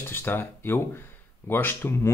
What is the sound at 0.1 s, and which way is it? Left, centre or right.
Speech, left.